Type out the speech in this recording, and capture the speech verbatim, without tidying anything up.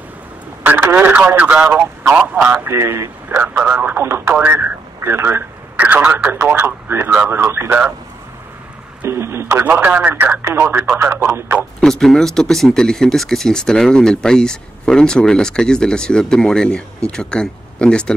Pues que eso ha ayudado, ¿no?, a que para los conductores que, re, que son respetuosos de la velocidad y, y pues no tengan el castigo de pasar por un tope. Los primeros topes inteligentes que se instalaron en el país fueron sobre las calles de la ciudad de Morelia, Michoacán, donde hasta el